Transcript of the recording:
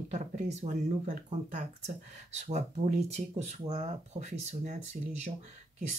Entreprise ou un nouvel contact, soit politique ou soit professionnel. C'est les gens qui